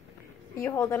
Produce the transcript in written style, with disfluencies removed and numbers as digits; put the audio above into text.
You holding